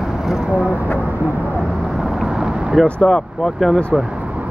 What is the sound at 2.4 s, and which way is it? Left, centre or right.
Vehicle, centre.